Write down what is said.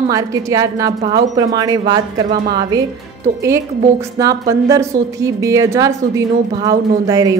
માર્કેટયાર્ડના ભાવ પ્રમાણે વાત કરવામાં આવે તો એક બોક્સના 1500થી 2000 સુધીનો ભાવ નોંધાઈ રહ્યો.